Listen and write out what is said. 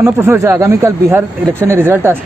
অন্য প্রশ্ন হচ্ছে, আগামীকাল বিহার ইলেকশনের রেজাল্ট।